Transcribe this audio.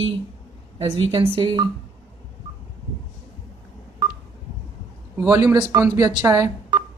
As we can see, volume response भी अच्छा है।